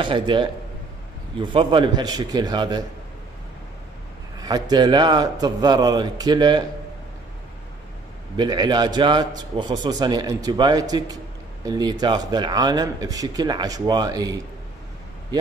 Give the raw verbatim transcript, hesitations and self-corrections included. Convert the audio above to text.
المتحدة يفضل بهالشكل هذا حتى لا تتضرر الكلى بالعلاجات، وخصوصا ال antibiotic اللي تاخذ العالم بشكل عشوائي.